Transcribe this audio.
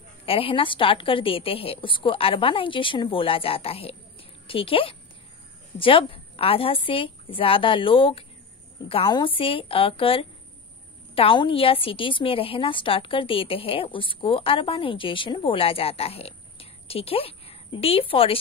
रहना स्टार्ट कर देते हैं उसको अर्बनाइजेशन बोला जाता है। ठीक है, जब आधा से ज्यादा लोग गांवों से आकर टाउन या सिटीज में रहना स्टार्ट कर देते हैं उसको अर्बनाइजेशन बोला जाता है। ठीक है।